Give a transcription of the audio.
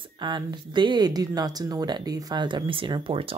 And they did not know that they filed a missing report.